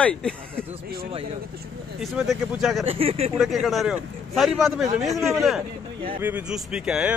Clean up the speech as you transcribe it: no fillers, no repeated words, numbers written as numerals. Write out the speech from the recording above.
भाई। जूस पियो भाई। इसमें देख के पूछा कर, पूरे के करा रहे हो, सारी बात भेजनी है इसमें मैंने। अभी अभी जूस पी के आए हैं।